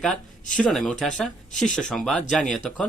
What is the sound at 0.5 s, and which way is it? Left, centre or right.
Speech, centre.